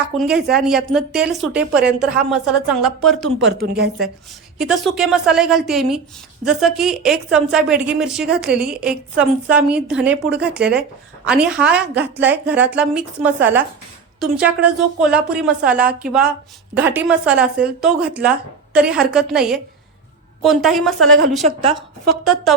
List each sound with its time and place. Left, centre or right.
0.2 s a woman's voice: centre
3.3 s speech: right
4.5 s a woman's voice: centre
21.4 s a woman's voice: centre